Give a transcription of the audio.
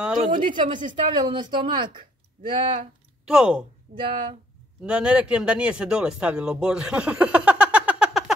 Trudnicama se stavljalo na stomak. Da. To? Da. Da ne reknem da nije se dole stavljalo, Bože.